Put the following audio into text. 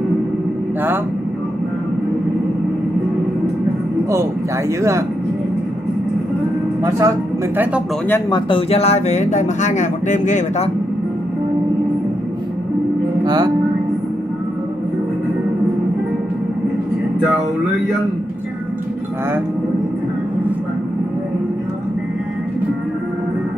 Đó. Ồ, chạy dữ à. Mà sao mình thấy tốc độ nhanh mà từ Gia Lai về đến đây mà 2 ngày một đêm ghê vậy ta? Hả? Chào Lê Dân. À.